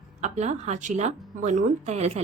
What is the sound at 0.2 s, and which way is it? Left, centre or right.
A woman's voice, right.